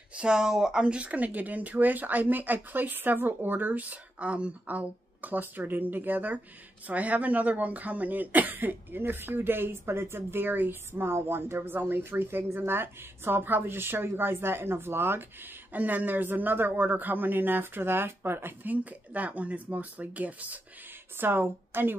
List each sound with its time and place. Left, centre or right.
0.1 s speech: centre; by 15.2 s right
15.7 s speech: right
21.2 s speech: right